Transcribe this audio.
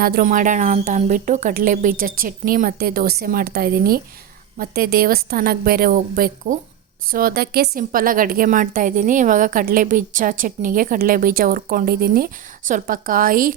ಆದರೂ ಮಾಡೋಣ ಅಂತ ಅಂದ್ಬಿಟ್ಟು ಕಡಲೆ ಬೀಜ ಚಟ್ನಿ ಮತ್ತು ದೋಸೆ ಮಾಡ್ತಾಯಿದ್ದೀನಿ. ಮತ್ತು ದೇವಸ್ಥಾನಕ್ಕೆ ಬೇರೆ ಹೋಗಬೇಕು. ಸೊ ಅದಕ್ಕೆ ಸಿಂಪಲಾಗಿ ಅಡುಗೆ ಮಾಡ್ತಾಯಿದ್ದೀನಿ. ಇವಾಗ ಕಡಲೆ ಬೀಜ ಚಟ್ನಿಗೆ ಕಡಲೆ ಬೀಜ ಹುರ್ಕೊಂಡಿದ್ದೀನಿ. ಸ್ವಲ್ಪ ಕಾಯಿ.